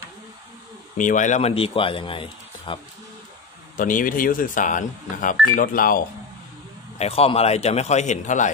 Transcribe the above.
มีไว้แล้วมันดีกว่ายังไงครับ ตัวนี้วิทยุสื่อสารนะครับ ที่รถเรา ไอคอมอะไรจะไม่ค่อยเห็นเท่าไหร่